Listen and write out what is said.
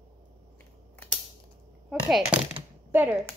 Okay, better.